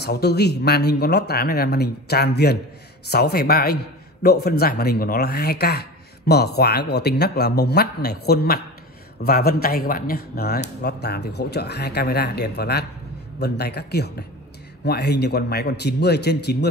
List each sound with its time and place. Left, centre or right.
0.0 s a man's voice: left